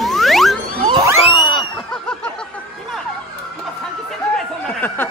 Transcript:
今30センチぐらい飛んだね。